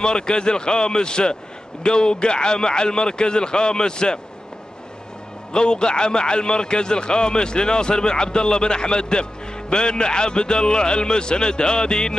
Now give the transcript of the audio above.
المركز الخامس، قوقعة مع المركز الخامس، قوقعة مع المركز الخامس لناصر بن عبد الله بن أحمد بن عبد الله المسند. هذه.